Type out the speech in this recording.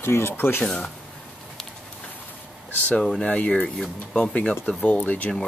So you're just pushing a. So now you're bumping up the voltage, and